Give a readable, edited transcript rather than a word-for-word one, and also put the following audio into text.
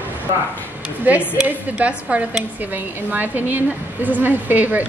This is the best part of Thanksgiving, in my opinion. This is my favorite.